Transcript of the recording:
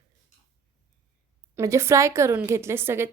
म्हणजे फ्राय करून घेतले सगळे.